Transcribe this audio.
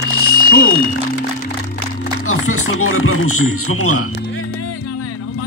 Show! A festa agora é pra vocês. Vamos lá.